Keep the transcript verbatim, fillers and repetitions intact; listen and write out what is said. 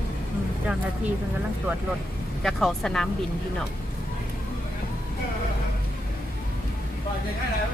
อืมเจ้าหน้าที่เพิ่นกำลังตรวจรถจะเข้าสนามบินพี่น้อง